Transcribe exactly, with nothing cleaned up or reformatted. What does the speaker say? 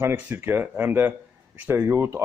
Mekanik sirke hem de işte yoğurt.